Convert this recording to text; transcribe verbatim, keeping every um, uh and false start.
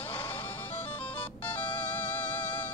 (no speech)